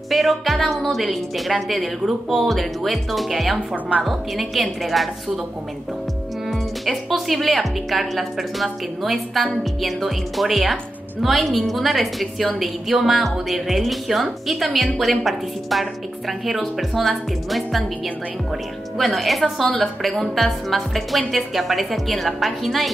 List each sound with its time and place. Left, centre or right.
0.1 s a woman's voice: centre
6.5 s a woman's voice: centre
18.9 s a woman's voice: centre